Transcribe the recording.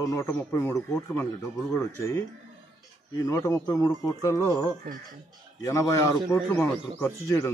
133 కోట్లు మనకి డబ్బులు కూడా వచ్చాయి. ఈ 133 కోట్లలో 86 కోట్లు మనం ఇప్పుడు ఖర్చు చేయడం.